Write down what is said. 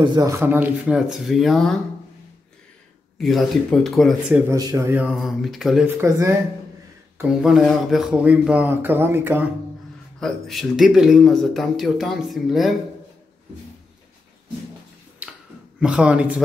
זה הכנה לפני הצביעה. גירדתי פה את כל הצבע שהיה מתקלף כזה. כמובן היה הרבה חורים בקרמיקה של דיבלים, אז אטמתי אותם, שים לב. מחר אני אצבע.